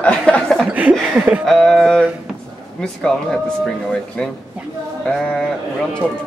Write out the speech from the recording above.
Musikalen heter Spring Awakening. Hvordan tolker